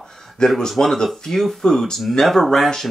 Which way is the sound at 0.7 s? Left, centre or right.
Centre.